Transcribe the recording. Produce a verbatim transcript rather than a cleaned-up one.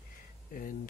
And